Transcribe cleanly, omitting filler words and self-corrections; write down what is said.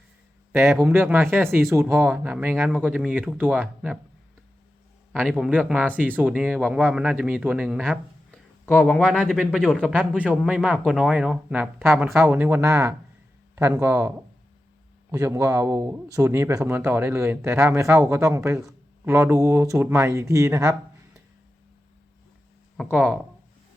แต่ผมเลือกมาแค่ 4 สูตรพอนะไม่งั้นมันก็จะมีทุกตัวนะครับ อันนี้ผมเลือกมา 4 สูตรนี้หวังว่ามันน่าจะมีตัวหนึ่งนะครับ ก็หวังว่าน่าจะเป็นประโยชน์กับท่านผู้ชมไม่มากก็น้อยเนาะนะครับถ้ามันเข้าในวันหน้า ท่านก็ ผู้ชมก็เอาสูตรนี้ไปคำนวณต่อได้เลย แต่ถ้าไม่เข้าก็ต้องไปรอดูสูตรใหม่อีกทีนะครับ แล้วก็